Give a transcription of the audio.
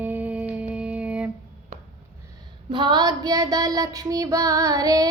ಭಾಗ್ಯದ ಲಕ್ಷ್ಮಿ ಬಾರೆ.